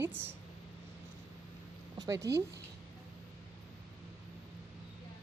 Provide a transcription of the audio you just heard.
Niet. Of bij die.